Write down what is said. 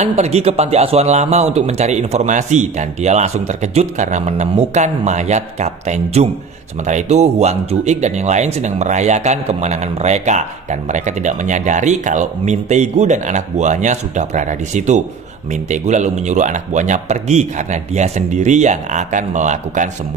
An pergi ke panti asuhan lama untuk mencari informasi dan dia langsung terkejut karena menemukan mayat Kapten Jung. Sementara itu Hwang Ju-ik dan yang lain sedang merayakan kemenangan mereka dan mereka tidak menyadari kalau Min Taegu dan anak buahnya sudah berada di situ. Min Taegu lalu menyuruh anak buahnya pergi karena dia sendiri yang akan melakukan semua.